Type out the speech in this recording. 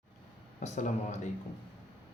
আসসালামু আলাইকুম।